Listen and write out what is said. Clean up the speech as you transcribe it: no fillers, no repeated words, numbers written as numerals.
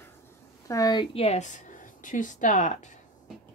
So yes, to start.